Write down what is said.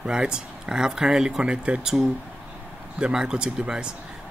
Right? I have currently connected to the MikroTik device.